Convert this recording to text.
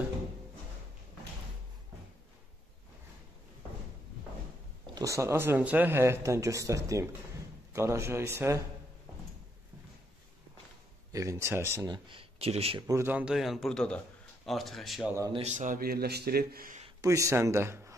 Dostlar, az öncə həyətdən göstərdiyim qaraja isə evin içərisinin girişi burdandır. Yəni burada da artıq əşyalarını ev sahibi yerləşdirib. Bu hissəni də